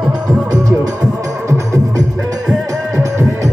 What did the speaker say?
DJ.